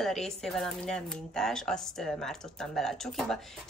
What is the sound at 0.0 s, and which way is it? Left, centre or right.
A woman's voice, centre.